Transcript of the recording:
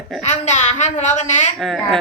ห้ามด่าห้ามทะเลาะกันนะ เออ